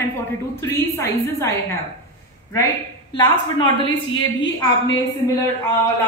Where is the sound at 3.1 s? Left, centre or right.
Centre.